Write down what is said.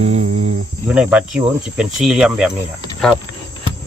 ม อยู่ในบัตรคิวมันสิเป็นสี่เหลี่ยมแบบนี้ล่ะ ครับ